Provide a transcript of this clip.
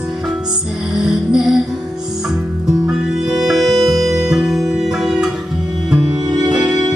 Sadness.